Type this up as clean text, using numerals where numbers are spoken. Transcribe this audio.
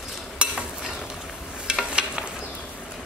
(no speech)